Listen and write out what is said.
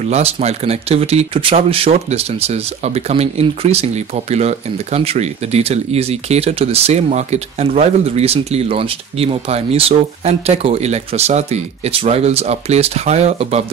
Last mile connectivity to travel short distances are becoming increasingly popular in the country. The Detel Easy cater to the same market and rival the recently launched Gimopai Miso and Teco Electra Sati. Its rivals are placed higher above the